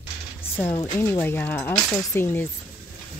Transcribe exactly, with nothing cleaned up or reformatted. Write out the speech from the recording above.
So anyway, y'all, I also seen this.